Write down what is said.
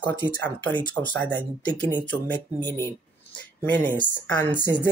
Cut it and turn it upside down, taking it to make meanings. And since then.